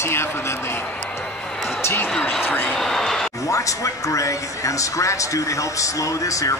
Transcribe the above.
TF and then the T-33. Watch what Greg and Scratch do to help slow this airplane.